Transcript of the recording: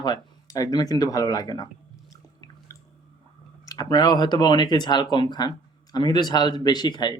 হয় একদমই কিন্তু ভালো লাগে না। আপনারাও হয়তো বা অনেকে ঝাল কম খান, আমি কিন্তু ঝাল বেশি খাই।